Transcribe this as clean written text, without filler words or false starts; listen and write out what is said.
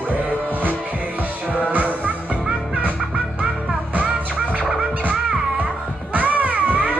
Education.